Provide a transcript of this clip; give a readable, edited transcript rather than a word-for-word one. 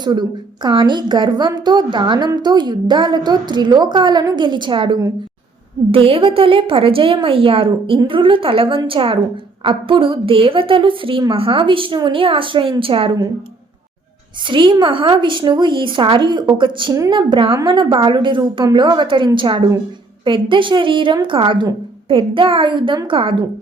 కానీ గర్వంతో, దానంతో, యుద్ధాలతో త్రిలోకాలను గెలిచాడు. దేవతలే పరాజయమయ్యారు. ఇంద్రులు తలవంచారు. అప్పుడు దేవతలు శ్రీ మహావిష్ణువుని ఆశ్రయించారు. శ్రీ మహావిష్ణువు ఈసారి ఒక చిన్న బ్రాహ్మణ బాలుడి రూపంలో అవతరించాడు. పెద్ద శరీరం కాదు, పెద్ద ఆయుధం కాదు.